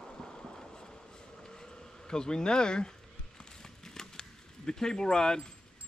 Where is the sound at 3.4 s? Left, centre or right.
Centre.